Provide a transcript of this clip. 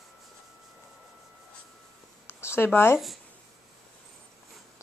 Say bye.